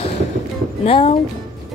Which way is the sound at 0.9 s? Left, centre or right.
Left.